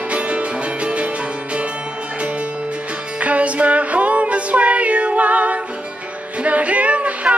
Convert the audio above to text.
'Cause my home is where you are, not in the house.